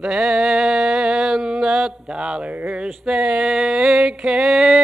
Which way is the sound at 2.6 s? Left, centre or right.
Centre.